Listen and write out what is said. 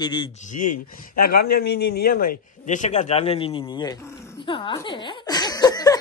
Queridinho. Agora minha menininha, mãe. Deixa eu agradar minha menininha. Ah, é?